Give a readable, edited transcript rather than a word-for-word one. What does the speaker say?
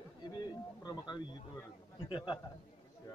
Ini pertama kali digigit ular ini. Ya.